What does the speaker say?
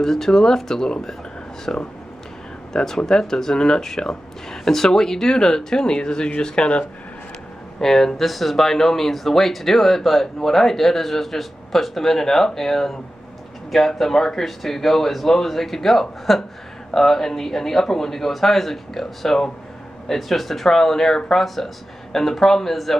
Moves it to the left a little bit. So that's what that does in a nutshell. And so what you do to tune these is you just kind of, and this is by no means the way to do it, but what I did is just push them in and out and got the markers to go as low as they could go, and the upper one to go as high as it could go. So it's just a trial and error process. And the problem is that